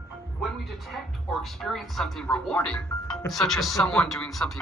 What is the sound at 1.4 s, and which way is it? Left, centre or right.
Speech, centre.